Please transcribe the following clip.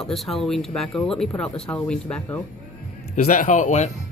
This Halloween tobacco. Let me put out this Halloween tobacco. Is that how it went?